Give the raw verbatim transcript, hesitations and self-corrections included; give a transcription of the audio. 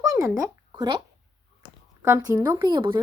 있는데? 그래? 그럼 딩동핑의 모델.